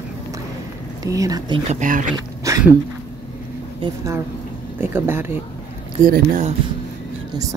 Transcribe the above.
Then I think about it. If I think about it good enough, then